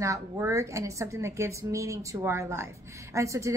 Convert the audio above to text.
Not work, and it's something that gives meaning to our life. And so today